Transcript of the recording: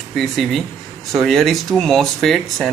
PCB. So here is two MOSFETs and